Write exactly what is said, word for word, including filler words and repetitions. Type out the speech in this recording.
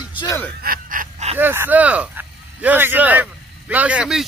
Chilling. Yes, sir. Yes, sir. Thank you, neighbor. Be careful. Nice to meet you.